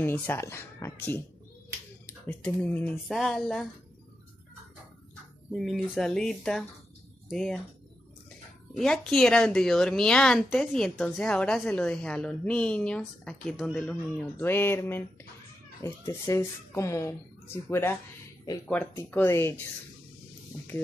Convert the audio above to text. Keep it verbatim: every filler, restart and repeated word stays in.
Mini sala, aquí. Esta es mi mini sala. Mi mini salita. Vea. Y aquí era donde yo dormía antes y entonces ahora se lo dejé a los niños. Aquí es donde los niños duermen. Este es como si fuera el cuartico de ellos. Aquí.